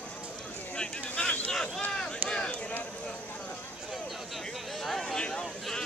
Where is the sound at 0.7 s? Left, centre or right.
Centre.